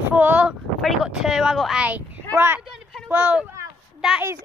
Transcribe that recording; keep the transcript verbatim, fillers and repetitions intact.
Four. Freddie got two. I got eight. Right. Well, that is.